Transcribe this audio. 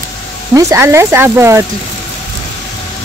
Nicht alles, aber.